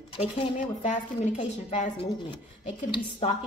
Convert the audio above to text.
They came in with fast communication, fast movement. They could be stalking.